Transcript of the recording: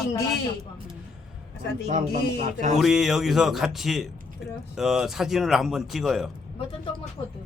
Tinggi. Masa tinggi terus. 우리 여기서 같이 Terus 사진을 한번 찍어요. Mboten tumut foto.